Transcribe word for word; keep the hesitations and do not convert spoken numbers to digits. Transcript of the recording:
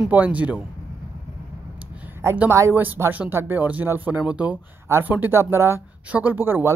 Point zero, একদম iOS version থাকবে original ফোনের মতো। আর ফোনটিতে আপনারা সকল প্রকার ওয়াল।